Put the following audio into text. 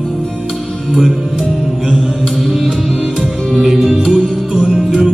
Mất Ngài, niềm vui còn đâu.